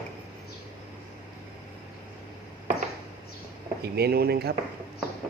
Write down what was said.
อีกเมนูหนึ่งครับ